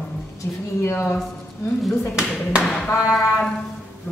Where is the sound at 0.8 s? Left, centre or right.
Left.